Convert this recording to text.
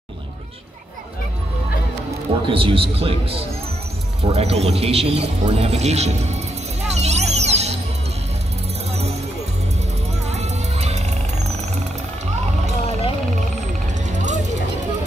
Language. Orcas use clicks for echolocation or navigation.